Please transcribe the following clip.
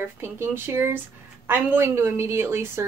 Of pinking shears. I'm going to immediately